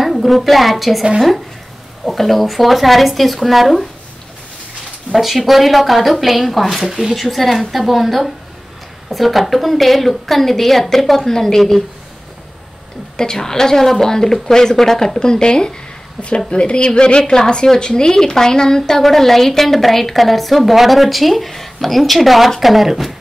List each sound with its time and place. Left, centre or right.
0.0 s a woman's voice: centre
2.0 s a woman's voice: centre
5.1 s a woman's voice: centre
13.2 s speech: centre
15.1 s a woman's voice: left; by 23.1 s centre